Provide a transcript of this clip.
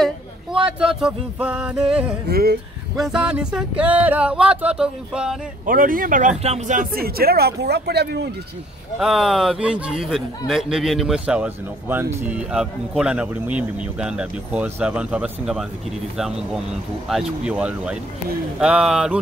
Watoto vimfane kwenzani sekera watoto vimfane. Olwo oluyimba lwakutambuza nsi ki era lwakukolera birungi ki? Bingi, even nebyendimu essaawa zino, kuba nti nkola na buli muyimbi mu Uganda, because abantu abasinga banzikiririzaamu ng'omuntu akikubye worldwide.